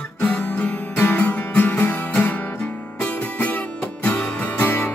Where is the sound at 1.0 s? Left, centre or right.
Left.